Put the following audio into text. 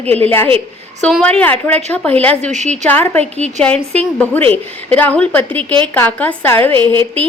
गेलेले आहेत. सोमवारी आठवड्याच्या पहिल्याच दिवशी चारपैकी चैनसिंग बहुरे, राहुल पत्रिके, काका साळवे हे तीन.